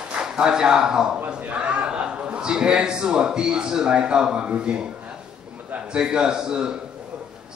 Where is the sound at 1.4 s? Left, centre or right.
Right.